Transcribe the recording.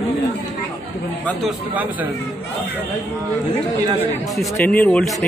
10 வருஷத்துக்கு பாம்பு sir. This is 10-year old snake.